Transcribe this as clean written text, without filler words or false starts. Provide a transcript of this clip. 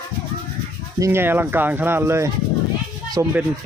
ຍິ່ງໃຫຍ່ອະລັງການຂະໜາດເລີຍ ສົມເປັນ